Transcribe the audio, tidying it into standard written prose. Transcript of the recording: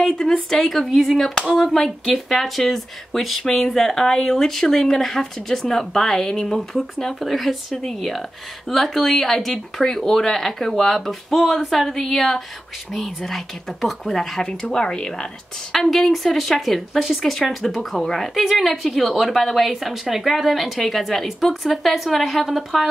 Made the mistake of using up all of my gift vouchers, which means that I literally am gonna have to just not buy any more books now for the rest of the year. Luckily, I did pre-order ACOWAR before the start of the year, which means that I get the book without having to worry about it. I'm getting so distracted. Let's just get straight into the book haul, right? These are in no particular order, by the way, so I'm just gonna grab them and tell you guys about these books. So the first one that I have on the pile